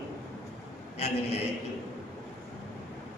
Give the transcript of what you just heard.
ഞാൻ നിങ്ങളെ അയക്കുന്നു.